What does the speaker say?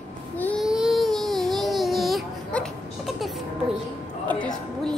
Look at this boy. Look at this boy.